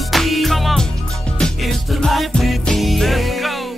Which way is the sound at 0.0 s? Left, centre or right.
Centre.